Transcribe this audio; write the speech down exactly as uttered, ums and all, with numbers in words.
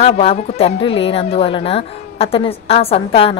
ఆ బాబుకు తండ్రి లేనందువలన అతని ఆ సంతానం.